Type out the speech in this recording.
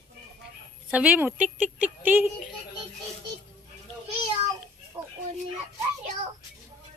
Sabi mo, tik, tik, tik, tik. Hello, kukunin na tayo.